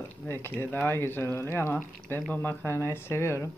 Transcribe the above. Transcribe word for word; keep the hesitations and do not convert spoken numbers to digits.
Belki de daha güzel oluyor ama ben bu makarnayı seviyorum.